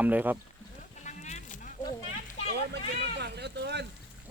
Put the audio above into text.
เลยครับ โอ้ยมาเก็บมากวางแล้วต้น